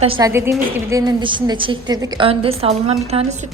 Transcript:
Arkadaşlar, dediğimiz gibi derinin dişini de çektirdik. Önde sallanan bir tane süt.